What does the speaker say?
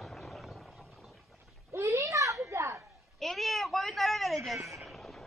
Eriği ne yapacağız? Eriği koyunlara vereceğiz.